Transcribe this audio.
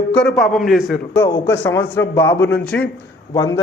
ఒక్కరు పాపం చేశారు. ఒక సంవత్సరం బాబు నుంచి 100.